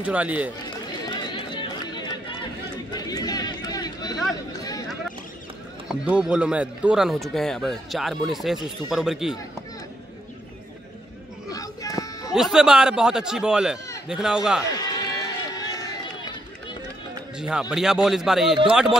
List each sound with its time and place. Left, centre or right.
0.0 s speech: centre
1.0 s run: centre
5.9 s speech: centre
11.5 s a sound: centre
12.3 s speech: centre
14.8 s run: centre
17.4 s speech: centre